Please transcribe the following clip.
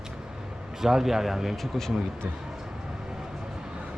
Güzel bir yer yani, benim çok hoşuma gitti.